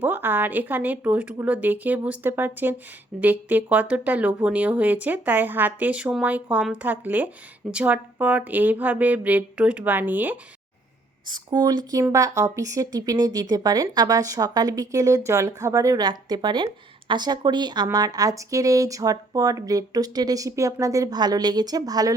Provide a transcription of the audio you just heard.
আর এখানে টোস্টগুলো দেখে বুঝতে পারছেন দেখতে কতটা লোভনীয় হয়েছে। তাই হাতে সময় কম থাকলে ঝটপট এইভাবে ব্রেড টোস্ট বানিয়ে স্কুল কিংবা অফিসে টিফিনে দিতে পারেন, আবার সকাল বিকেলের জলখাবারেও রাখতে পারেন। আশা করি আমার আজকের এই ঝটপট ব্রেড টোস্টের রেসিপি আপনাদের ভালো লেগেছে। ভালো।